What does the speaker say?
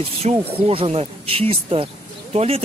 Все ухожено, чисто. Туалеты.